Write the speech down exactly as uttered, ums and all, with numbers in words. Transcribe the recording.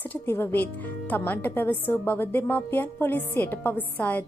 දිව විත් තමන්ට පැවසූ බව දෙමාපියන් පොලිසියට පවසා ඇත.